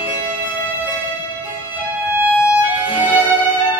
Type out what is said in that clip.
(no speech)